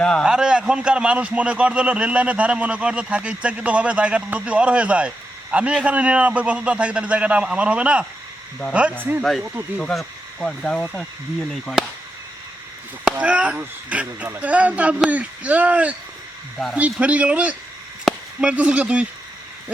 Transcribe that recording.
আরে এখনকার মানুষ মনে কর যে রেল লাইনের ধারে মনে কর যে থাকে, ইচ্ছাকৃত ভাবে জায়গাটা যদি অর হয়ে যায়, আমি এখানে 99 বছর ধরে থাকি, তাহলে জায়গাটা আমার হবে না? দাঁড়া, ভাই। তোকে দাঁড়া, দিয়ে লেই কয়টা। দাঁড়া। তুই ফেরি গেল রে, মারতেছিস কে তুই?